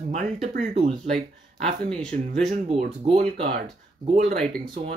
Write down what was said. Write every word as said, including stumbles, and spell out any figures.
Multiple tools like affirmation, vision boards, goal cards, goal writing, so on.